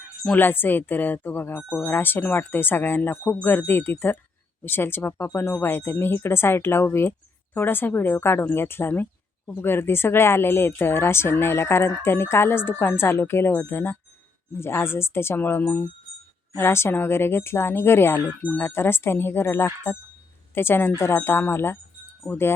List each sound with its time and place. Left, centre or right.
0.3 s speech: left